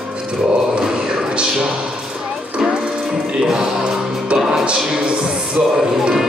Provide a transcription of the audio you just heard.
В твоїх очах я бачу зорі.